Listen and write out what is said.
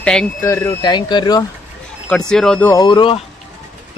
Tanker ಕಟ್ಸಿರೋದು ಅವರು.